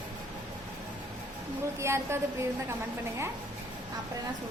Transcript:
உங்களுக்கு யாருக்காவது இப்படி இருந்தால் கமெண்ட் பண்ணுங்கள். அப்புறம் என்ன சொல்றது?